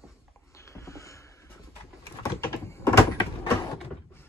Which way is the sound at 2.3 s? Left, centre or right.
Left.